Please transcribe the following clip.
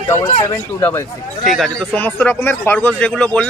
77266। ঠিক আছে, তো সমস্ত রকমের খরগোশ যেগুলো বললেন।